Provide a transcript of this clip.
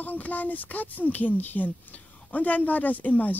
Ein kleines Katzenkindchen. Und dann war das immer